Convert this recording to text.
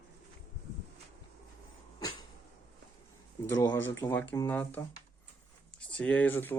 Друга житлова кімната. З цієї житлової